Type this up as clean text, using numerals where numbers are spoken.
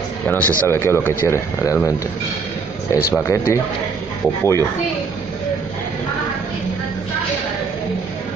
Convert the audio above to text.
Ya no se sabe qué es lo que quiere realmente. Espagueti o pollo.